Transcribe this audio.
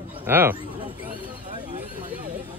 Oh.